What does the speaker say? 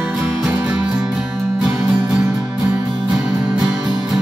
(no speech)